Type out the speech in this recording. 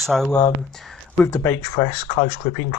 So with the bench press, close gripping,